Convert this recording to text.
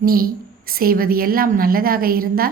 நீ செய்வது எல்லாம் நல்லதாக இருந்தால்.